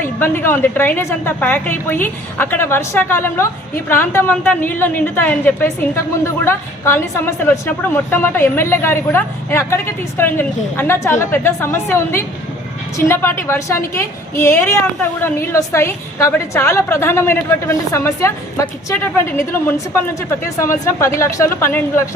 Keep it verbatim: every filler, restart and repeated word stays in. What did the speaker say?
ఇబ్బందిగా ఉంది. డ్రైనేజ్ అంతా ప్యాక్ అయిపోయి అక్కడ వర్షాకాలంలో ఈ ప్రాంతం అంతా నీళ్లు నిండుతాయని చెప్పేసి ఇంతకుముందు కూడా కాలనీ సమస్యలు వచ్చినప్పుడు మొట్టమొదట ఎమ్మెల్యే గారి కూడా నేను అక్కడికే తీసుకురావడం జరిగింది. అన్న, చాలా పెద్ద సమస్య ఉంది, చిన్నపాటి వర్షానికే ఈ ఏరియా అంతా కూడా నీళ్ళు వస్తాయి కాబట్టి చాలా ప్రధానమైనటువంటి సమస్య. మాకు ఇచ్చేటటువంటి నిధులు మున్సిపల్ నుంచి ప్రతి సంవత్సరం పది లక్షలు, పన్నెండు లక్షలు.